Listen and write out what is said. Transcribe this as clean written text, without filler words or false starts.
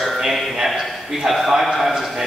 And connect, we have 5 times as many.